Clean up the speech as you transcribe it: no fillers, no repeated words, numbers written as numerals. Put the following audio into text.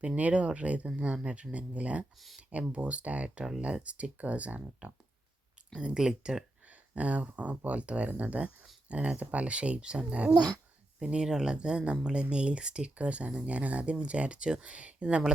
പിന്നീട് ഓർഡർ ചെയ്തതെന്ന് പറഞ്ഞിട്ടുണ്ടെങ്കിൽ എംബോസ്ഡ് ആയിട്ടുള്ള സ്റ്റിക്കേഴ്സാണ് കേട്ടോ. ഗ്ലിറ്റർ പോലത്തെ വരുന്നത്. അതിനകത്ത് പല ഷേപ്സ് ഉണ്ടായിരുന്നു. പിന്നീടുള്ളത് നമ്മൾ നെയിൽ സ്റ്റിക്കേഴ്സാണ്. ഞാൻ ആദ്യം വിചാരിച്ചു ഇത് നമ്മൾ.